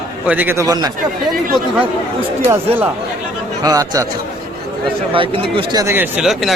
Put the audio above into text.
ওইদিকে তো বন্যা। ফেনী গতি ভাই, কুষ্টিয়া জেলা। হ্যাঁ, আচ্ছা আচ্ছা। দর্শক ভাই কিন্তু কুষ্টিয়া থেকে এসেছিল কিনা।